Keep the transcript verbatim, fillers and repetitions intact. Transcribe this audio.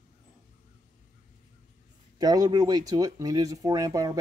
Got a little bit of weight to it. I mean, it is a four amp hour battery.